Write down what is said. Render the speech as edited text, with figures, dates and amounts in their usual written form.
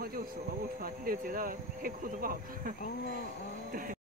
后就死活不穿，他就觉得黑裤子不好看。哦哦。对。